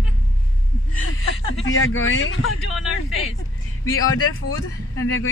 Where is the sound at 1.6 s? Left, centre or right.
Left.